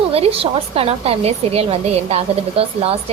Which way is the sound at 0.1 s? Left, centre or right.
Right.